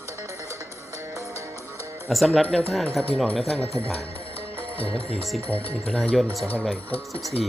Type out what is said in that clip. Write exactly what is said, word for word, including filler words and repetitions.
อ่ะสำหรับแนวทางครับพี่น้องแนวทางรัฐบาล ในวันที่ สิบหก มิถุนายน สองพันห้าร้อยหกสิบสี่